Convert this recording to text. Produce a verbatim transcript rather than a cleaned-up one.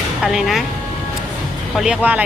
อะไรนะ เขาเรียกว่าอะไร